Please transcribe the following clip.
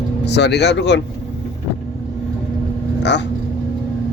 สวัสดีครับทุกคน เอา